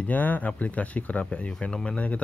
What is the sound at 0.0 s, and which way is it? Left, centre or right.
Speech, left.